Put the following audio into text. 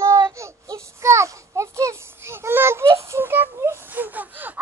Искать. Здесь она быстренько, быстренько.